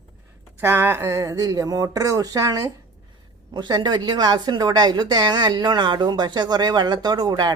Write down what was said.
ഇതില്ലേ മോട്ടർ ഉഷാണ്. ഉഷന്റെ വലിയ ഗ്ലാസ് ഉണ്ട് ഇവിടെ. അതിലും തേങ്ങ നല്ലോണം ആടും, പക്ഷെ കുറേ വെള്ളത്തോട് കൂടെ.